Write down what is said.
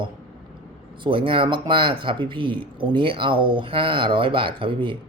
สวยงามมากๆครับพี่ๆองค์นี้เอา500 บาทครับพี่ๆ